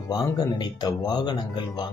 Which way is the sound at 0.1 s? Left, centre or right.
Centre.